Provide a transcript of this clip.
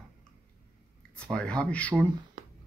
Zwei habe ich schon.